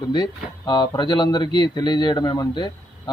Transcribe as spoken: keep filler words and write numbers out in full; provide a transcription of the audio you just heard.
ఉంది. ప్రజలందరికీ తెలియజేయడం ఏమంటే.